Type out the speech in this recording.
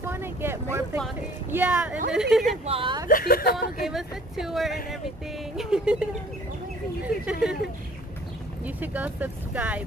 Want to get more pictures. Yeah, and then she's the one who gave us the tour and everything. You should go subscribe.